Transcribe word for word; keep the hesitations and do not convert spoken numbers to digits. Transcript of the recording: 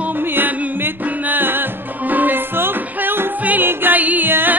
يمتنا في الصبح وفي الجاية.